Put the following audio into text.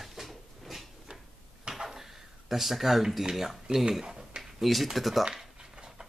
Tässä käyntiin ja niin sitten.